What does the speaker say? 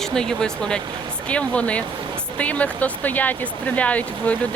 Її висловлять, з ким вони, з тими, хто стоять і стріляють в людей.